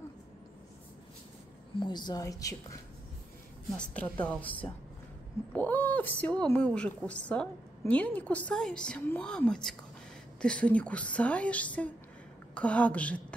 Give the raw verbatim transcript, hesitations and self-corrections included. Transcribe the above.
Мой зайчик настрадался. О, все, мы уже кусаем. Не, не кусаемся, мамочка. Ты что, не кусаешься? Как же так?